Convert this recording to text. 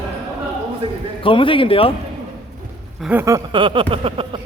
검은색인데요?